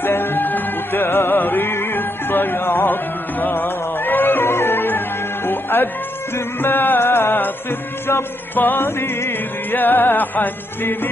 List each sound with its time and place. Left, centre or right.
0.0 s music: left